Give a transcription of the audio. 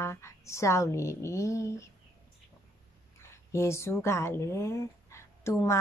လျှောက်လေ၏။ ယေရှုကလည်း သူမ